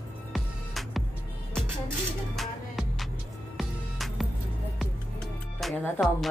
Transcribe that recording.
Pega na.